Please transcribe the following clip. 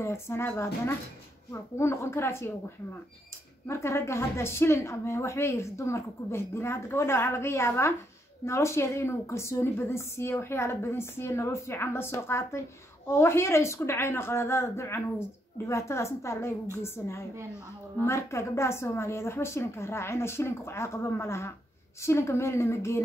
Wanaagsanaaba haddana wuxuu kugu noqon karaa kii ugu xumaa. Marka ragga hadda shilin ama waxbay dumarka ku bahdilaan. Hadda gabadha waxaa laga yaabaa nolosheeda inuu kalsooni badan siiye, waxyaalo badan siiye, nolol fiican lasoo qaatay, oo wax yar ay isku dhaceen oo qaladaada dabcan uu dhibaatadaas intaa leeg u geysanayo. Been ma aha wallahi. Marka gabdhaha Soomaaliyeed, waxba shilinka raacina. Shilinka caaqabo ma laha, shilinka meelna ma geena.